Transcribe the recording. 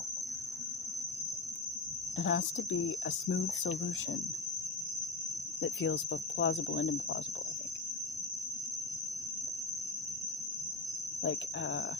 It has to be a smooth solution that feels both plausible and implausible, I think. Like,